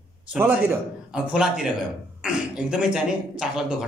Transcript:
खोलातिर? खोलातिर गयौँ। एकदमै चाहिने चाखलाग्दो।